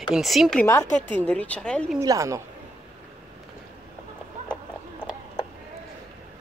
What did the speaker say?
In Simply Market in Ricciarelli, Milano.